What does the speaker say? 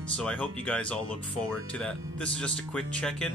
So I hope you guys all look forward to that. This is just a quick check-in.